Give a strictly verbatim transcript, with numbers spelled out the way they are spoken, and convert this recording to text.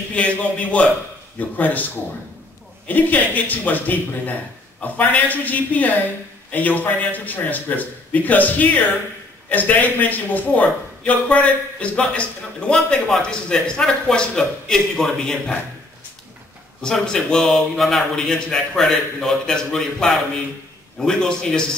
P A is gonna be what? Your credit score. And you can't get too much deeper than that. A financial G P A and your financial transcripts. Because here, as Dave mentioned before, your credit is going to, and the one thing about this is that it's not a question of if you're gonna be impacted. So some people say, well, you know, I'm not really into that credit, you know, it doesn't really apply to me. And we're gonna see this.